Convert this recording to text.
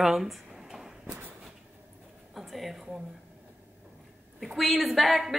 Hand. Antea heeft gewonnen. The queen is back,